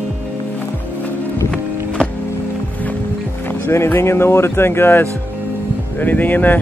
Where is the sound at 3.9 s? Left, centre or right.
Left.